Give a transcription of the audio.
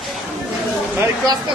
ভাই, একটু আস্তে।